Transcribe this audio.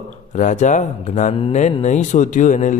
રાજા જ્ઞાનને નહીં શોધ્યું એને.